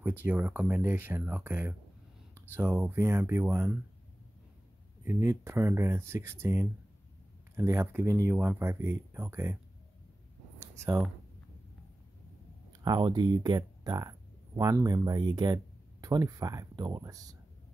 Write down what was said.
With your recommendation. Okay, so VIP1, you need 316 and they have given you 158. Okay, so how do you get that? One member, you get $25.